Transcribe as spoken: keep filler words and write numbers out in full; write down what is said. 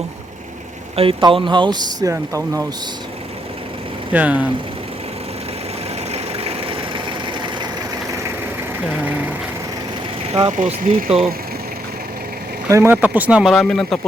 Ay townhouse. Yan, townhouse. Yan. Yan. Tapos dito, may mga tapos na, marami nang tapos.